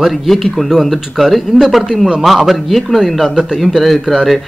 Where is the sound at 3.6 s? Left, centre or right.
Centre.